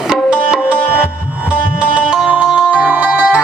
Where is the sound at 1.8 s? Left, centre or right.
Right.